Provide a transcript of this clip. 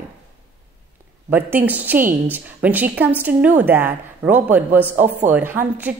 But things change when she comes to know that Robert was offered 100